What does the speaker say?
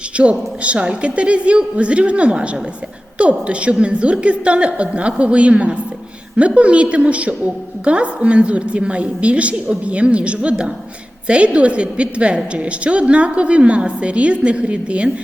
Щоб шальки терезів зрівноважилися, тобто щоб мензурки стали однакової маси. Ми помітимо, що газ у мензурці має більший об'єм, ніж вода. Цей дослід підтверджує, що однакові маси різних рідин.